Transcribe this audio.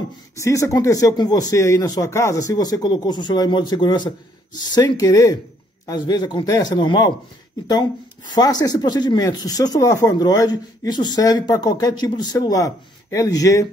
Se isso aconteceu com você aí na sua casa, se você colocou seu celular em modo de segurança sem querer, às vezes acontece, é normal, então faça esse procedimento. Se o seu celular for Android, isso serve para qualquer tipo de celular. LG,